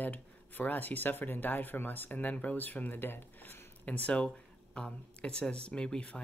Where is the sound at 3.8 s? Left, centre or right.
Left.